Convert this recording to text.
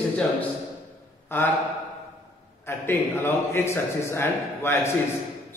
SHMs are acting along x-axis and y-axis.